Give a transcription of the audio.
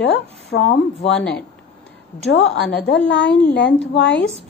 From one end. Draw another line lengthwise.